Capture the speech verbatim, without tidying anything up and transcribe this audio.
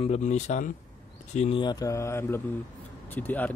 Emblem Nissan. Di sini ada emblem G T R.